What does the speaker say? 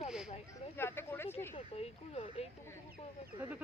যাতে করেছি। এইগুলো এইটুকু টুকু করে।